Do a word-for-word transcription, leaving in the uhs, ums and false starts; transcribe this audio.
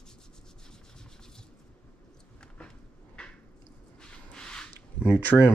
When you trim,